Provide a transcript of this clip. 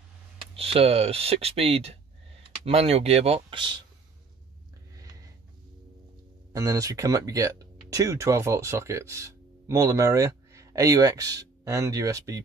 So, 6-speed manual gearbox. And then as we come up, you get two 12-volt sockets, more the merrier, AUX and USB.